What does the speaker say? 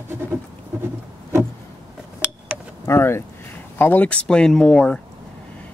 All right, I will explain more.